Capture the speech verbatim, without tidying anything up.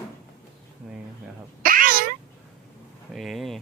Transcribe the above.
นี่นะครับ นี่